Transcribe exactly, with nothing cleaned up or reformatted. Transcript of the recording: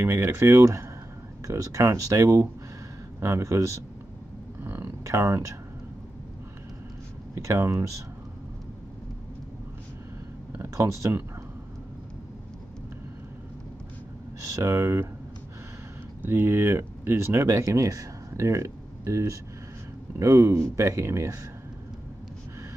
Magnetic field, because the current's stable, uh, because um, current becomes uh, constant, so there is no back E M F. There is no back E M F.